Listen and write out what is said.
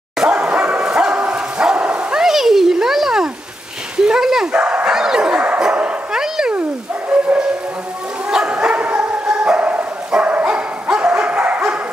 Hi, Lola. Lola, hallo. Hallo.